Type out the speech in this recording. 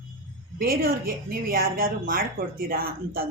ಬೇರೆಯವ್ರಿಗೆ ನೀವು ಯಾರಿಗಾರು ಮಾಡಿಕೊಡ್ತೀರಾ ಅಂತ.